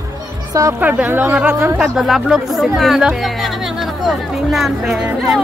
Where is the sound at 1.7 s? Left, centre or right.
Centre.